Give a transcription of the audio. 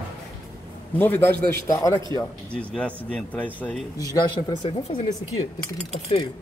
Novidade da Star, olha aqui, ó. Desgaste de entrar isso aí. Desgaste de entrar isso aí. Vamos fazer nesse aqui? Esse aqui que tá feio.